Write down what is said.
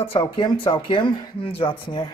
Całkiem, całkiem zacnie.